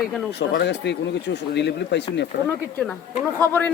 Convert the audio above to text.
সরকারের কাছ থেকে কোনো কিছু রিলিফ পাইছেন নি আপনারা? কোনো কিছু না, কোনো খবরই।